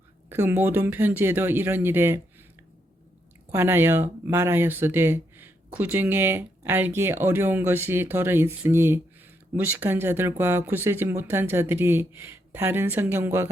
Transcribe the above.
그 모든 편지에도 이런 일에 관하여 말하였으되 그중에 알기 어려운 것이 더러 있으니 무식한 자들과 굳세지 못한 자들이 다른 성경과.